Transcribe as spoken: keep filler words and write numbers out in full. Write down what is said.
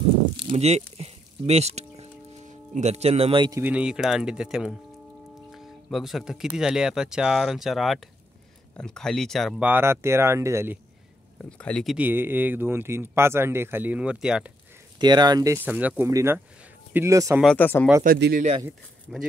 म्हणजे बेस्ट. घरच्यांना माहिती बी नाही इकडं अंडे देते म्हणून. बघू शकता किती झाले आता, चार आणि चार आठ आणि खाली चार, बारा तेरा अंडे झाले. खाली किती आहे, एक दोन तीन पाच अंडे खाली आणि वरती आठ, तेरा अंडे समजा कोंबडीना पिल्लं सांभाळता सांभाळता दिलेले आहेत. म्हणजे.